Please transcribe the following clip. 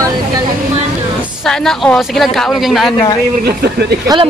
Sana oh, sige lang kaon yung nana. Hala.